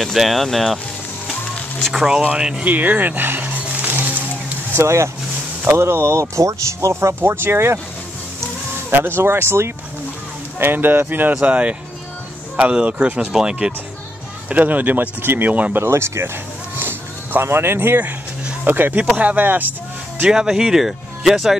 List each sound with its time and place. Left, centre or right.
0.0 s speech: centre
2.3 s speech: centre
2.6 s a sound: right
4.7 s speech: right
5.7 s speech: right
8.9 s speech: right
10.6 s speech: right
11.4 s speech: right
13.3 s speech: centre
14.5 s speech: right
15.8 s speech: right
16.7 s a sound: right
18.6 s speech: right
20.2 s speech: centre